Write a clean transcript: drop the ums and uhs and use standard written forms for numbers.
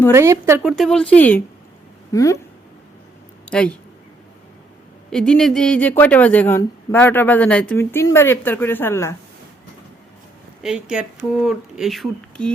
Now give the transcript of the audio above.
ভরে ইফতার করতে বলছি। এই এই দিনে এই যে কয়টা বাজে এখন? 12টা বাজে নাই, তুমি তিনবার ইফতার করে ছাড়লা। এই ক্যাট ফুড, এই শুটকি।